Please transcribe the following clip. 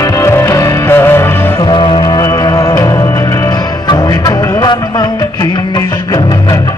Canta o sol, foi tua mão que me esgana.